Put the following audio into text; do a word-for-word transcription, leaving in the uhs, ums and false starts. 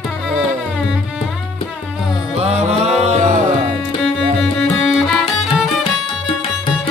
वाह।